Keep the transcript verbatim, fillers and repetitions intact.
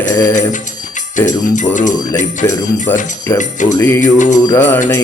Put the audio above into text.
பெரும் பொருளை பெரும் பற்ற புலியூரானை.